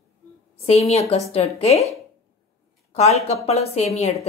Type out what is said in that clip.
சேமியா கஸ்டர்டுக்கு 1/4 கப் அளவு சேமியா எடுத்து.